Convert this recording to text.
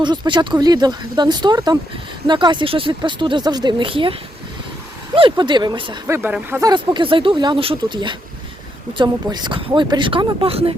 Спочатку в Lidl, в Dunnes Store, там на касі щось від простуди завжди в них є. Ну і подивимося, виберемо. А зараз поки зайду, гляну, що тут є у цьому польську. Ой, пиріжками пахне.